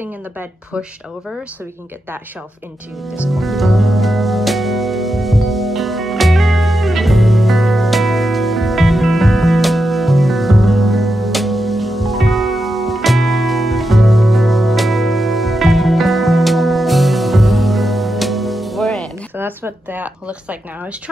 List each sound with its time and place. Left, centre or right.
3.3 s music: centre
19.3 s a sound: right
20.2 s speech: right